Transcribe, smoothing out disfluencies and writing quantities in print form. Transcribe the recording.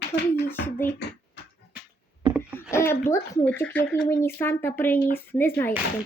Її сюди. Блокнотик, який мені Санта приніс. Не знаю, як він.